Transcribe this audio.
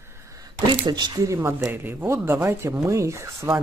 34 модели. Вот давайте мы их с вами.